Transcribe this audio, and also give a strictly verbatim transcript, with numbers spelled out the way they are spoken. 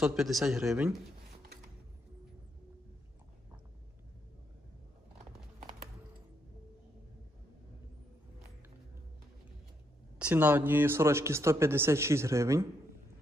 п'ятдесят гривень. Ціна однієї сорочки сто п'ятдесят шість гривень.